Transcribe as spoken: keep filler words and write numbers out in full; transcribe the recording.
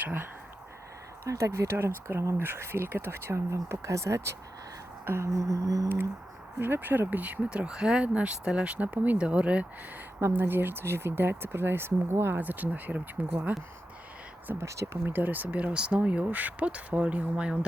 Ale tak wieczorem, skoro mam już chwilkę, to chciałam Wam pokazać, um, że przerobiliśmy trochę nasz stelaż na pomidory. Mam nadzieję, że coś widać. Co prawda jest mgła, zaczyna się robić mgła. Zobaczcie, pomidory sobie rosną już pod folią, mają.